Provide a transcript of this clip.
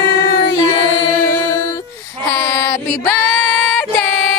You. Happy birthday.